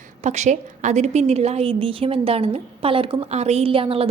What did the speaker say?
പക്ഷേ അതിന് പിന്നിലുള്ള ഐതിഹ്യം എന്താണെന്ന് പലർക്കും അറിയില്ല എന്നുള്ളത്.